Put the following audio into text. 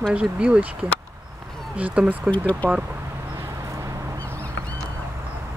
Майже білочки Житомирського гідропарку.